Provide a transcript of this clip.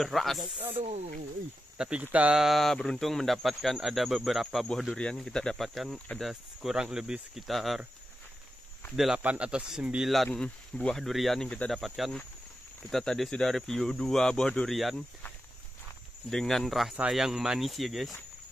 Deras. Tapi kita beruntung mendapatkan ada beberapa buah durian. Kita dapatkan ada kurang lebih sekitar 8 atau 9 buah durian yang kita dapatkan. Kita tadi sudah review 2 buah durian dengan rasa yang manis ya guys.